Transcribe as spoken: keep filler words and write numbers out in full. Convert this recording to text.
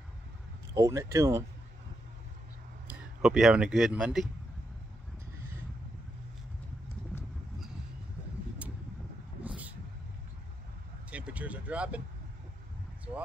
Holding it to 'em. Hope you're having a good Monday. Temperatures are dropping. So